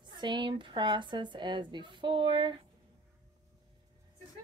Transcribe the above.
Same process as before.